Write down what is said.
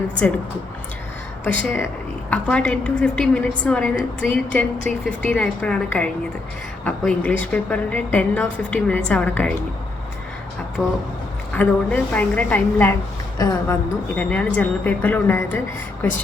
Minutes എടുക്കും. പക്ഷേ അപ്പോൾ ആ 10 to 15 minutes എന്ന് പറയുന്നത് 3:10, 3:15 ആയപ്പോഴാണ് കഴിഞ്ഞത്. അപ്പോൾ ഇംഗ്ലീഷ് പേപ്പറിന്റെ 10 or 15 minutes അവിടെ കഴിഞ്ഞു. അപ്പോൾ അതുകൊണ്ട് ഭയങ്കര ടൈം ലാഗ് വന്നു. ഇതന്നെയാണ് ജനറൽ പേപ്പറിലുണ്ടായത്. ക്വസ്റ്റ്യൻ.